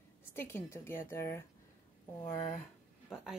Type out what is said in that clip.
sticking together, but I